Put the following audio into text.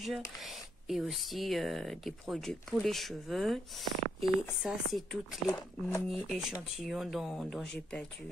Et aussi des produits pour les cheveux. Et ça, c'est toutes les mini échantillons dont j'ai perdu.